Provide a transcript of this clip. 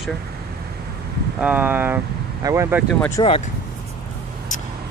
I went back to my truck.